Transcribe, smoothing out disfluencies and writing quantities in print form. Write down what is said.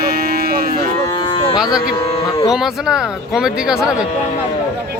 বাজার কি কম আছে না কমের দিকে আছে না?